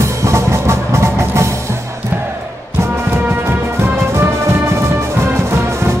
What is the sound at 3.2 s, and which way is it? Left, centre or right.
Music, right.